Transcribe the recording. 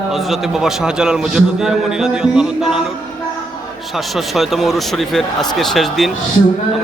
হযরতে বাবা শাহজালাল মুজাররদি ইয়ামনি রাদিয়াল্লাহু তাআলা আনহুর 706তম উরুস শরীফের আজকে শেষ দিন।